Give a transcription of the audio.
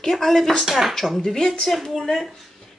Ale wystarczą dwie cebule.